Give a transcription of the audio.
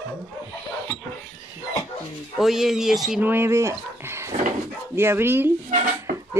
Hoy es 19 de abril.